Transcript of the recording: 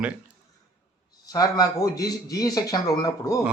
Sir, నాకు G సెక్షన్లో ఉన్నప్పుడు.